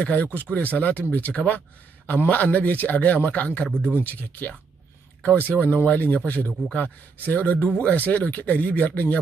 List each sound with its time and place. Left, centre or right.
0.0 s a man's voice: left
3.7 s speech: right
4.0 s a man's voice: left